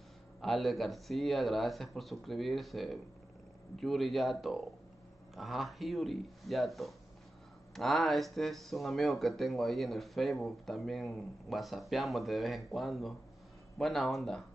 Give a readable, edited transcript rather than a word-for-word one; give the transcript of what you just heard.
Ale García, gracias por suscribirse. Yuri Yato. Ajá, Yuri Yato. Ah, este es un amigo que tengo ahí en el Facebook. También whatsappeamos de vez en cuando. Buena onda.